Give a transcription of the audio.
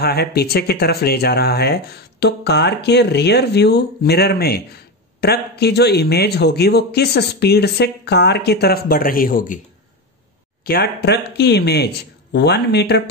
है, पीछे की तरफ ले जा रहा है, तो कार के rear view mirror में ट्रक की जो इमेज होगी वो किस स्पीड से कार की तरफ बढ़ रही होगी? क्या ट्रक की इमेज 1 मीटर।